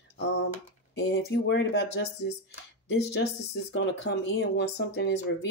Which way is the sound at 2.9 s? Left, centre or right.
Left.